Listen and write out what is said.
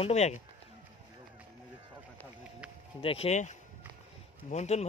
भैया के देखिए भुनटुन।